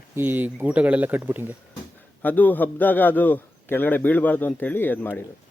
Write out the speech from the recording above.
ಈ ಗೂಟಗಳೆಲ್ಲ ಕಟ್ಬಿಟ್ಟು ಹಿಂಗೆ? ಅದು ಹಬ್ಬದಾಗ ಅದು ಕೆಳಗಡೆ ಬೀಳಬಾರ್ದು ಅಂತೇಳಿ ಅದು ಮಾಡಿರೋದು.